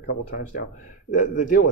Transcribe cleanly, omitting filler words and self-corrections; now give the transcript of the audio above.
A couple times now. The deal with